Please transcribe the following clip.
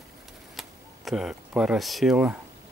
Так, пара села.